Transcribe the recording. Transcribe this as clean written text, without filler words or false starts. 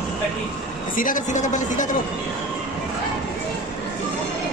सीधा कर, सीधा कर, पहले सीधा करो।